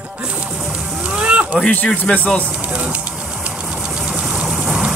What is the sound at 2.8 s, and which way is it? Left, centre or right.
Hiss, right.